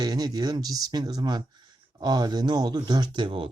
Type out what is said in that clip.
Ne diyelim? Cismin o zaman ağırlığı ne oldu? 4 deve oldu.